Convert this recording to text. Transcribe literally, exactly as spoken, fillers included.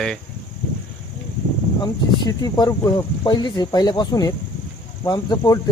आमची शेती पर पहिलीच आहे, पहिल्यापासून आहे. मग आमचं पोल्ट.